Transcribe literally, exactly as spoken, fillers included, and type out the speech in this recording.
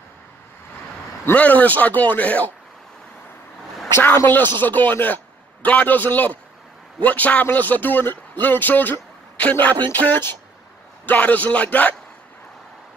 Murderers are going to hell. Child molesters are going there. God doesn't love what child molesters are doing to little children, kidnapping kids. God doesn't like that.